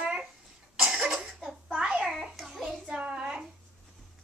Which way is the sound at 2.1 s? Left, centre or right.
Centre.